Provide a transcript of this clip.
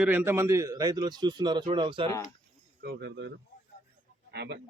మీరు ఎంతమంది రైతులు వచ్చి చూస్తున్నారో చూడండి ఒకసారి.